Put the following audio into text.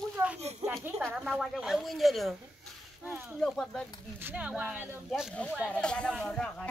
Latin kara ma waco Awinyo do. Lokwa ba David kara dano moroka.